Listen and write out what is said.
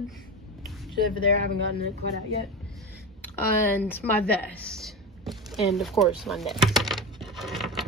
Which is over there, I haven't gotten it quite out yet. And my vest. And of course my net.